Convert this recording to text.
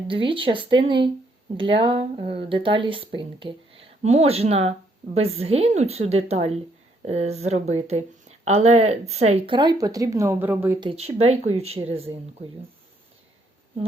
Дві частини для деталі спинки. Можна без згину цю деталь зробити, але цей край потрібно обробити чи бейкою, чи резинкою.